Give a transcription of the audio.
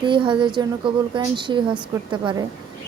হজের জন্য কবুল করেন সে হজ করতে পারে।